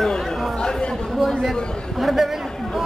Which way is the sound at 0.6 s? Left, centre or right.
Centre.